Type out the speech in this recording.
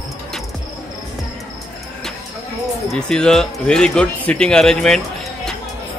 This is a very good sitting arrangement.